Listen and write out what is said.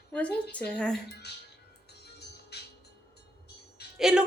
বোঝা যাচ্ছে? হ্যাঁ, এই লোক।